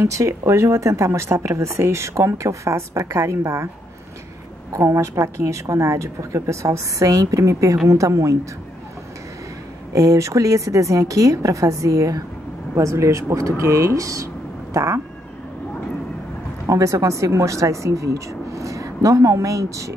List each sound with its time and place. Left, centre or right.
0.0 s speech: right
4.7 s speech: right
9.9 s speech: right
13.6 s a sound: right
16.6 s speech: right